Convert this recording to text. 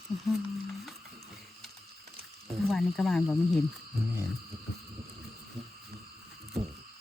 เมื่อวานนี้ก็มาบอกไม่เห็น ไม่เห็น